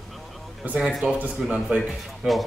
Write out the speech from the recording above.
Deswegen habe ich Dorfdisco genannt, weil ich, ja,